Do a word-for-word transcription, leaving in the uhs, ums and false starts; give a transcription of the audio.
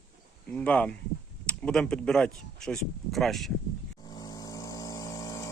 Да, будемо підбирати щось краще.